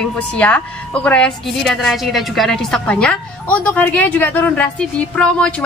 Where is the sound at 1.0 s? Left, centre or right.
Centre.